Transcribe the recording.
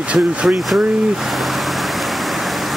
233.